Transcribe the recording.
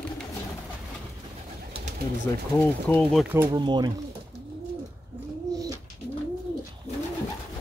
It is a cold, cold October morning.